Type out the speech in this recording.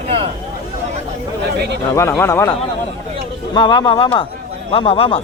வேணாம் வேணாம் வேணாம். அம்மா வாமா வாமா வாமா வாமா.